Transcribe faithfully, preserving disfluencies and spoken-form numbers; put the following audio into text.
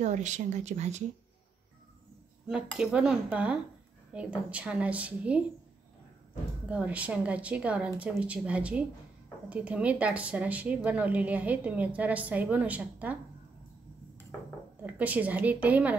गवारी शेंगाची भाजी नक्की बनवून पहा, एकदम छान अशी ही गवारी शेंगाची गावरान चवीची भाजी. तिथे मी दाटसर अशी बनवलेली आहे, तुम्ही याचा रस्साही बनवू शकता. तर कशी झाली तेही मला.